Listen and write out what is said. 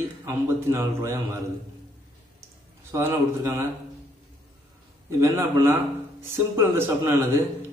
54 ரூபாயாக மாறுது. ஸோ அதெல்லாம் கொடுத்துருக்காங்க. இப்போ என்ன அப்படின்னா சிம்பிள் இன்ட்ரெஸ்ட் அப்படின்னா என்னது?